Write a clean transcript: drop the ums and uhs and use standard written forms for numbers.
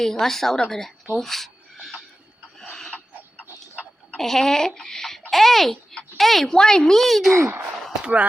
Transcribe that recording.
ငါစောက်တော့ပဲဘုံ။ Hey, hey, why me do, bruh?